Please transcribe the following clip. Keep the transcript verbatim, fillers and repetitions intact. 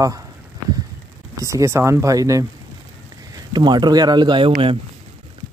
किसी किसान भाई ने टमाटर वगैरह लगाए हुए हैं।